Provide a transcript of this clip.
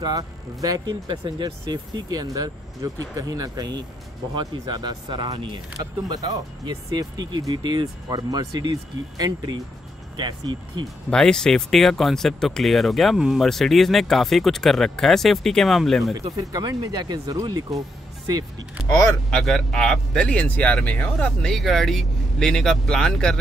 का vehicle passenger safety के अंदर, जो कि कहीं ना कहीं बहुत ही ज़्यादा सराहनीय है। अब तुम बताओ ये सेफ्टी की डिटेल्स और मर्सिडीज़ की एंट्री कैसी थी? भाई सेफ्टी का कॉन्सेप्ट तो क्लियर हो गया, मर्सिडीज़ ने काफ़ी कुछ कर रखा है सेफ्टी के मामले में। तो फिर कमेंट में जाके ज़रूर लिखो सेफ्टी। और अगर आप दिल्ली NCR में हैं और आप नई गाड़ी लेने का प्लान कर